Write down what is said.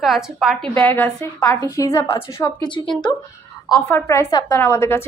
আছে, party bag আছে, party হিজাব আছে, সব কিছু কিন্তু অফার প্রাইসে আপনারা আমাদের কাছে।